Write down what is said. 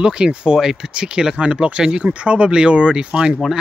Looking for a particular kind of blockchain, you can probably already find one.